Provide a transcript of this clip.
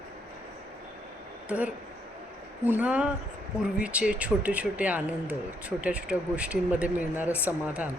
तर पुन्हा पूर्वीचे छोटे छोटे आनंद, छोट्या छोट्या गोष्टींमध्ये मिळणारं समाधान.